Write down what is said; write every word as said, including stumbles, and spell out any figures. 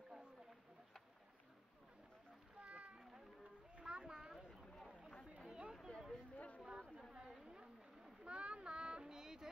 Mama. Mama.